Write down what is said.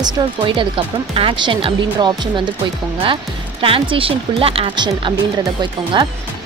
Store போயிட்டதுக்கப்புறம் action அப்படின்ற option வந்து போய்க்கோங்க. ட்ரான்சிஷனுக்குள்ளே ஆக்ஷன் அப்படின்றத போய்க்கோங்க.